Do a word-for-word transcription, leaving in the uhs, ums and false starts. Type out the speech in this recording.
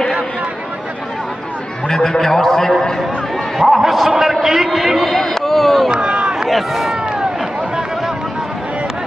मुड़े दल की ओर से बहुत सुंदर किक। यस।